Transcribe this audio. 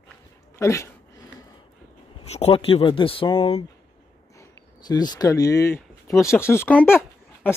Allez. Je crois qu'il va descendre ces escaliers. Tu vas le chercher jusqu'en bas? Ah.